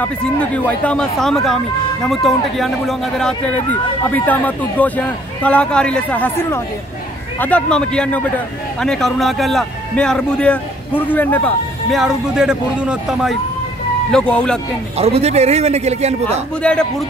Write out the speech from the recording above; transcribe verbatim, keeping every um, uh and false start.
අපි සින්දු කිව්වා. ඉතාමත් සාමකාමී. නමුත් ඔවුන්ට කියන්න පුළුවන් අද රාත්‍රිය වෙද්දී අපි ඉතාමත් උද්ඝෝෂණ කලාකාරී ලෙස හැසිරුණා කියලා. අදත් මම කියන්නේ ඔබට අනේ කරුණා කරලා මේ අර්බුදය පුරුදු වෙන්න එපා. මේ අර්බුදයට පුරුදු වුණොත් තමයි ලොකු අවුලක් එන්නේ. අර්බුදයට එරෙහි වෙන්න කියලා කියන්නේ පුතා. අර්බුදයට පුරුදු.